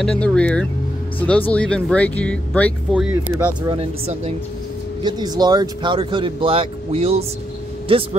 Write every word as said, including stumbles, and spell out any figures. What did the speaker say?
And in the rear. So those will even brake you brake for you if you're about to run into something. You get these large powder coated black wheels, disc